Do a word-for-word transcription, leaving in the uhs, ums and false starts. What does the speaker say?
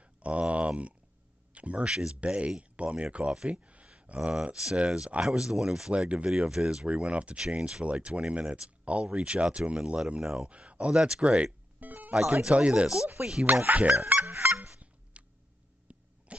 Um, Mersh is Bay bought me a coffee. Uh, says, I was the one who flagged a video of his where he went off the chains for like twenty minutes. I'll reach out to him and let him know. Oh, that's great. I can tell you this. He won't care.